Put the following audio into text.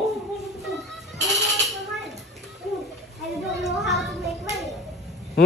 I don't know how to make money.